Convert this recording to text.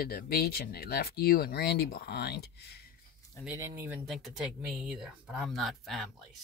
To the beach and they left you and Randy behind. And they didn't even think to take me either. But I'm not family.